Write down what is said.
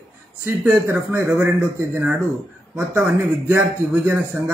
CPI తరఫున 22వ తేదీ నాడు మొత్తం అన్ని విద్యార్థి యువజన సంఘాల.